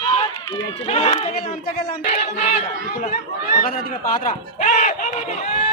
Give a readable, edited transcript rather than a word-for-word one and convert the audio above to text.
बघत राहा तिकडे, पाहत राहा.